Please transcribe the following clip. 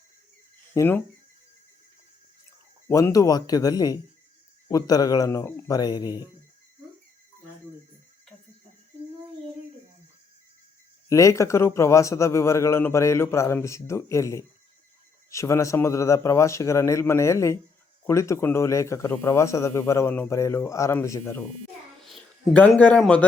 ಇನ್ನು ಒಂದು ವಾಕ್ಯದಲ್ಲಿ ಉತ್ತರಗಳನ್ನು ಬರೆಯಿರಿ. ಲೇಖಕರು ಪ್ರವಾಸದ ವಿವರಗಳನ್ನು ಬರೆಯಲು ಪ್ರಾರಂಭಿಸಿದ್ದು ಎಲ್ಲಿ? ಶಿವನ ಸಮುದ್ರದ ಪ್ರವಾಸಿಗರ ನಿಲ್ಮನೆಯಲ್ಲಿ ಕುಳಿತುಕೊಂಡು ಲೇಖಕರು ಪ್ರವಾಸದ ವಿವರವನ್ನು ಬರೆಯಲು ಆರಂಭಿಸಿದರು. ಗಂಗರ ಮೊದಲ.